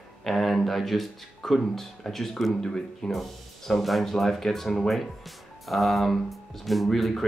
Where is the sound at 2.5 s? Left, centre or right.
Centre.